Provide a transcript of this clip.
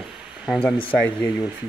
Hands on the side here, you'll feel.